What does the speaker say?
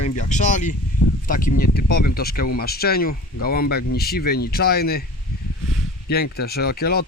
Gołębia Szali w takim nietypowym troszkę umaszczeniu. Gołąbek ni siwy, ni czarny. Piękne, szerokie loty.